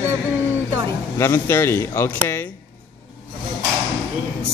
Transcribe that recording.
11:30. 11:30. Okay.